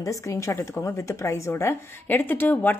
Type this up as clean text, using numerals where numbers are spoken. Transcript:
வந்து ஸ்க்ரீன்ஷாட் எடுத்துக்கோங்க வித் ப்ரைஸோட. எடுத்துட்டு.